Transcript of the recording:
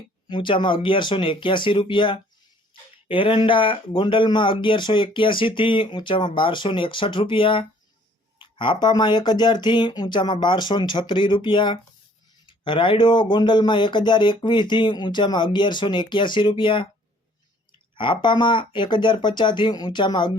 ઊંચામાં 1181 રૂપિયા. એરંડા ગોંડલમાં 1181થી ઊંચામાં 1261 રૂપિયા. હાપામાં 1000થી ઊંચામાં 1236 રૂપિયા. રાયડો ગોંડલમાં 1021થી ઊંચામાં 1181 રૂપિયા. હાપામાં 1050થી ઊંચામાં.